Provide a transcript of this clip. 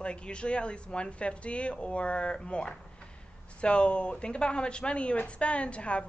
Like usually at least $150 or more. So think about how much money you would spend to have